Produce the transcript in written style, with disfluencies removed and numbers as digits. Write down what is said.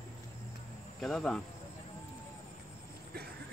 Keta ta.